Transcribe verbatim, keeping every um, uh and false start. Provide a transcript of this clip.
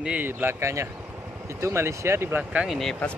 Ini belakangnya. Itu Malaysia di belakang ini pas.